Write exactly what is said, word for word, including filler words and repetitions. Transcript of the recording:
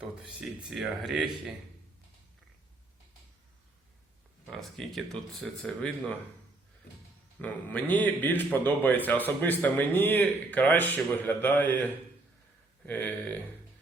Тут всі ці огрехи. А скільки тут все це видно. Ну, мені більш подобається, особисто мені краще виглядає е,